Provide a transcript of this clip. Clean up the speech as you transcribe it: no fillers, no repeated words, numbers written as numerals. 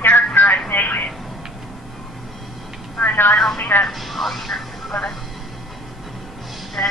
Character, I think. I know, I don't think that's all characters, but.